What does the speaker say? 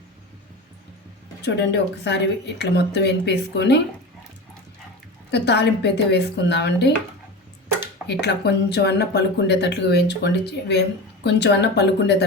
చూడండి, ఒకసారి ఇట్లా మొత్తం ఎనిపేసుకొని తాలింపు అయితే వేసుకుందామండి. ఇట్లా కొంచెం అన్న పలుకుండేటట్లుగా వేయించుకోండి. కొంచెం అన్న పలుకుండేటట్లు.